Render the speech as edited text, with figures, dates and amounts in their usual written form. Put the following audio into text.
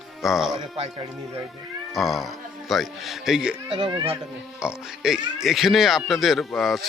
আমাদের পাইকারি নিয়ে যায়। তাই এই এখানে আপনাদের।